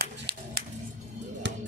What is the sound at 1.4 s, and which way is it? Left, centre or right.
Music, right.